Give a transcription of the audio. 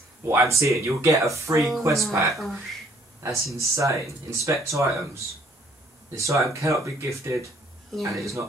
What I'm seeing, you'll get a free quest pack. Gosh. That's insane. Inspect items. This item cannot be gifted, and it is not.